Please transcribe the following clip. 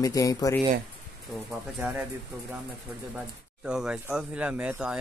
तो यहीं पर ही है, तो पापा जा रहे हैं अभी प्रोग्राम में थोड़ी देर बाद। तो गाइस अब फिलहाल मैं तो आया।